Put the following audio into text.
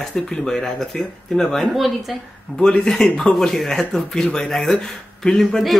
जस्तै फिल भइरहेको थियो। तिमीलाई भएन? बोली चाहिँ बाहुबली हेरे जस्तो फिल भइरहेको थियो। फिल्म पनि।